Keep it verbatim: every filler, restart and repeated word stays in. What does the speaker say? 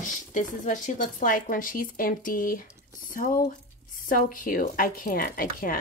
This is what she looks like when she's empty. So, so cute. I can't, I can't.